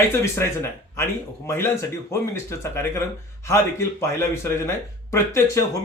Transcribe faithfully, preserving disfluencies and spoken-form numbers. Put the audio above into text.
यायचं विसरायचं नाही आणि महिलांसाठी होम मिनिस्टरचा कार्यक्रम हा देखील पाहायला विसरायचा नाही. प्रत्यक्ष होम.